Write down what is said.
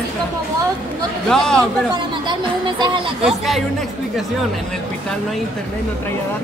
Como vos no te tiempo para mandarme un mensaje a las 2. Es que hay una explicación. En el hospital no hay internet, no traía datos.